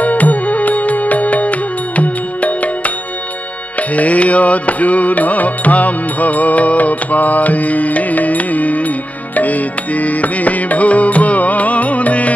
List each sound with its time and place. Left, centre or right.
0.0 s music: left
3.9 s music: left